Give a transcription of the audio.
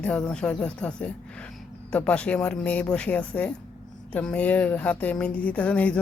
দেওয়ার জন্য সবাই ব্যস্ত আছে। তো পাশে আমার মেয়ে বসে আছে, তো মেয়ের হাতে মেহেন্দি দিতেছেন এই।